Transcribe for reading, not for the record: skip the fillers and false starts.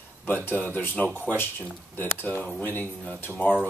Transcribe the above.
But there's no question that winning tomorrow.